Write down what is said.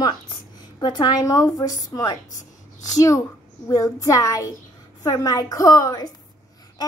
But I'm over smart. You will die for my course.